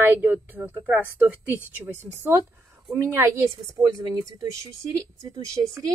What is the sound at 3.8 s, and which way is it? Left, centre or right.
Speech, right.